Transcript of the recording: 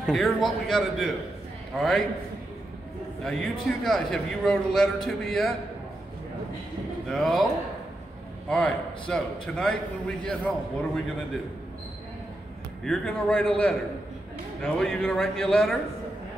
Here's what we got to do, all right? Now you two guys, have you wrote a letter to me yet? No? All right, so tonight when we get home, what are we going to do? You're going to write a letter. Noah, you're going to write me a letter?